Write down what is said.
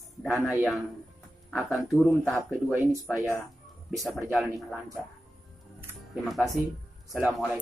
dana yang akan turun tahap kedua ini supaya bisa berjalan dengan lancar. Terima kasih. Assalamualaikum.